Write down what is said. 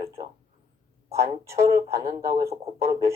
그랬죠. 관철을 받는다고 해서 곧바로.